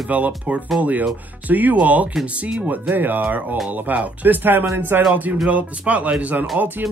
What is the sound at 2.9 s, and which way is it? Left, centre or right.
Speech, right.